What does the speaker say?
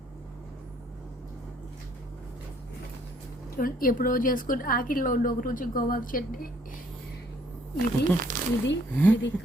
ఎప్పుడో చేసుకుని ఆకిల్లో ఉండి ఒక రోజు గోవాకు చట్నీ. ఇది ఇది ఇది.